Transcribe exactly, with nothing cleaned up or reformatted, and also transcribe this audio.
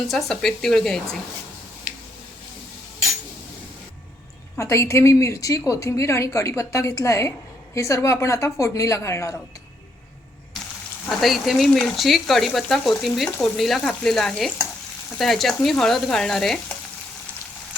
चा सफेद तीळ घ्यायचे. आता इथे मी मिरची, कोथिंबीर आणि कढीपत्ता घेतला आहे. हे सर्व आपण आता फोडणीला घालणार आहोत. आता इथे मी मिरची, कढीपत्ता, कोथिंबीर फोडणीला घातलेला आहे. आता ह्याच्यात मी हळद घालणार आहे.